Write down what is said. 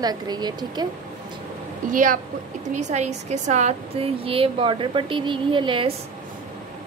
लग रही है, ठीक है। ये आपको इतनी सारी इसके साथ ये बॉर्डर पट्टी दी गई है लेस।